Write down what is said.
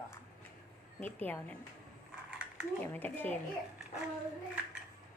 นิดเดียวเนี่ย เดี๋ยวมันจะเค็ม